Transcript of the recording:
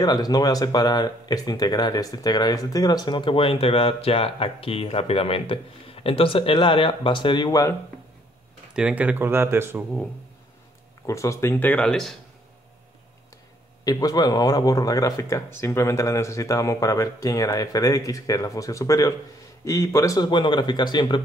Integrales. No voy a separar este integral, este integral y este integral, sino que voy a integrar ya aquí rápidamente. Entonces el área va a ser igual, tienen que recordar de sus cursos de integrales. Y pues bueno, ahora borro la gráfica, simplemente la necesitábamos para ver quién era f de x, que es la función superior. Y por eso es bueno graficar siempre.